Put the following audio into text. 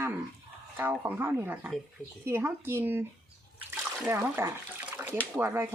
ำเก่าของเฮานี่แหละค่ะ ที่เฮากิน แล้วเฮาก็เก็บขวดไว้